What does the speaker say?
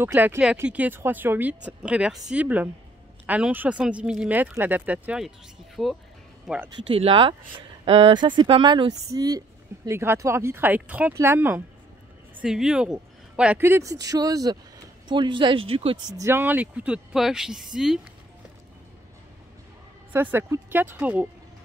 Donc la clé à cliquer 3 sur 8, réversible, allonge 70 mm, l'adaptateur, il y a tout ce qu'il faut. Voilà, tout est là. Ça c'est pas mal aussi, les grattoirs vitres avec 30 lames, c'est 8 €. Voilà, que des petites choses pour l'usage du quotidien, les couteaux de poche ici. Ça, ça coûte 4 €.